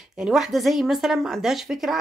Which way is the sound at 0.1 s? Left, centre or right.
Centre.